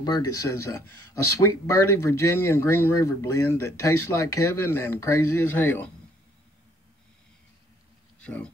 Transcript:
It says a sweet burley Virginia and Green River blend that tastes like heaven and crazy as hell. So.